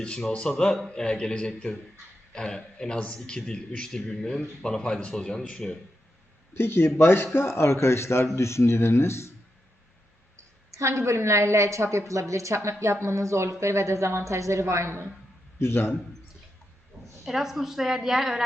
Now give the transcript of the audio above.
İçin olsa da gelecekte en az iki dil, üç dil bilmenin bana faydası olacağını düşünüyorum. Peki başka arkadaşlar düşünceleriniz? Hangi bölümlerle çap yapılabilir? Çap yapmanın zorlukları ve dezavantajları var mı? Güzel. Erasmus veya diğer.